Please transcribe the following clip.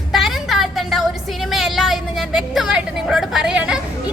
തരം താഴ്ത്തേണ്ട ഒരു സിനിമയല്ല എന്ന് ഞാൻ വ്യക്തമായിട്ട് നിങ്ങളോട് പറയാണ്.